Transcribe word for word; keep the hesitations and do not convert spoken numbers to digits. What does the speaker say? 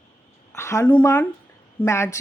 Hanuman magic.